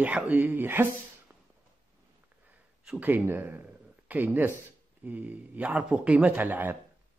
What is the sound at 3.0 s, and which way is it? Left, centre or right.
Speech, right.